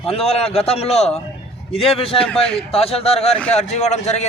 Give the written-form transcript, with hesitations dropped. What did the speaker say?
అందువలన గతంలో ఇదే విషయంపై తహసీల్దార్ గారికి అర్జీ ఇవ్వడం జరిగింది.